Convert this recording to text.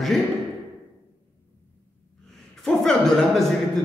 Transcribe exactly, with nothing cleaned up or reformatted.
Il faut faire de l'amazighité.